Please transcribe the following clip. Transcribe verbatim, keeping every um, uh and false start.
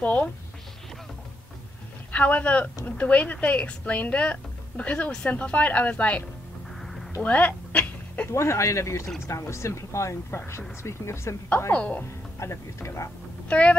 Four. However, the way that they explained it, because it was simplified, I was like, what? The one thing I never used to understand was simplifying fractions. Speaking of simplifying, Oh. I never used to get that. Three over